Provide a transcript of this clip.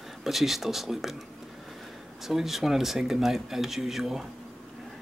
But she's still sleeping. So we just wanted to say goodnight as usual.